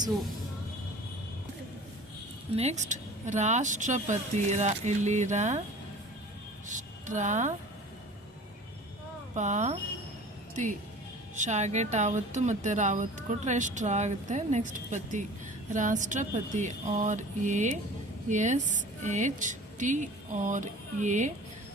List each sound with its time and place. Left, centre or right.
2.6 s speech: right
6.7 s speech: right
9.3 s speech: right